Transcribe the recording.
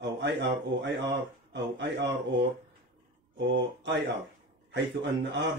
أو IROIR أو IR OR OIR، حيث أن R.